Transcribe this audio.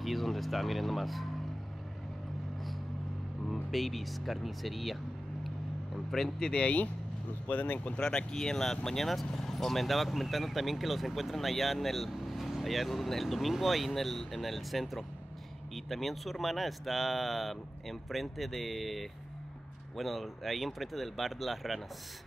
Aquí es donde está, miren nomás. Babies, carnicería. Enfrente de ahí los pueden encontrar aquí en las mañanas. O me andaba comentando también que los encuentran allá en el domingo, ahí en el centro. Y también su hermana está enfrente de, bueno, ahí enfrente del bar de las ranas.